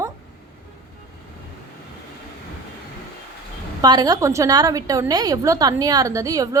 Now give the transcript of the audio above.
பாருங்கள், கொஞ்சம் நேரம் விட்ட உடனே எவ்வளோ தண்ணியாக இருந்தது, எவ்வளோ.